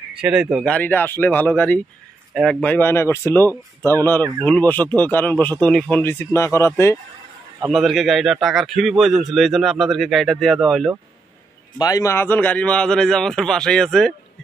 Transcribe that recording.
সেটাই তো, গাড়িটা আসলে ভালো গাড়ি। এক ভাই বায়না করছিল, তা ওনার ভুলবশত কারণবশত উনি ফোন রিসিভ না করাতে আপনাদেরকে গাড়িটা টাকার খুবই প্রয়োজন ছিল, এই জন্য আপনাদেরকে গাড়িটা দেওয়া হলো। ভাই মহাজন, গাড়ির মহাজন এই যে আমাদের পাশেই আছে।